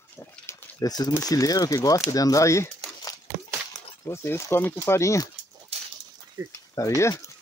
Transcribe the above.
Esses mochileiros que gostam de andar aí, vocês comem com farinha. Sabia?